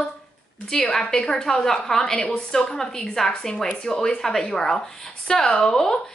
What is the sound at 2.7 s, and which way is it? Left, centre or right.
A woman's voice, centre.